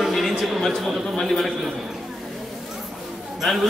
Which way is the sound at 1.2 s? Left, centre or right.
Centre.